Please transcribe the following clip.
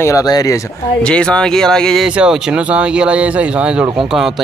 ఇలా తయారు చేసావు, జయ స్వామికి ఇలాగే చేసావు, చిన్న స్వామికి ఇలా చేసావు. ఈ స్వామి చూడు కుంకుమ మొత్తం.